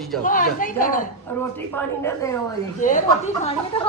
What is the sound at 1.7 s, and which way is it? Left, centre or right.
Speech, centre.